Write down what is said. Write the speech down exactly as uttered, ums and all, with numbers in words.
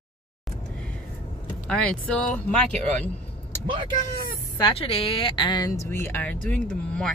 All right, so market run. Market! Saturday, and we are doing the market.